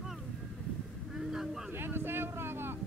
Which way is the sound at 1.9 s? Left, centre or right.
Right.